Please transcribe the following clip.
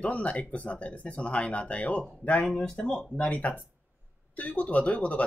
どんな x の値ですね、その範囲の値を代入しても成り立つ。ということはどういうことか。